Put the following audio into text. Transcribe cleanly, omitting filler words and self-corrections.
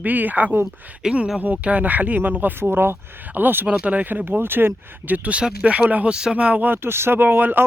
তাসবিহাহুম ইন্নাহু কানা হালিমান গফুরা। আল্লাহ সুবহানাহু ওয়া তাআলা এখানে বলছেন যে তুসাব্বিহু লাহুস সামাওয়াতুস সাবউ ওয়াল।